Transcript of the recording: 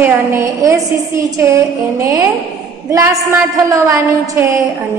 અને એ શીશી છે એને ગ્લાસમાં ઠલવવાની છે અને.